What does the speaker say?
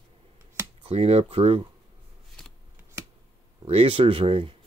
Clean up crew. Racer's ring.